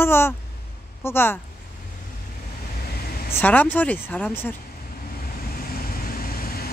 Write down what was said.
먹어. 보가. 사람 소리, 사람 소리.